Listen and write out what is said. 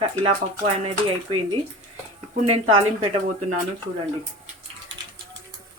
ఇలా పప్పు అనేది అయిపోయింది. ఇప్పుడు నేను తాలింపు పెట్టబోతున్నాను చూడండి.